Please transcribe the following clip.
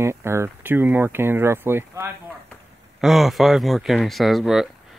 Or two more cans roughly. 5 more. Oh, 5 more, Kenny says, but.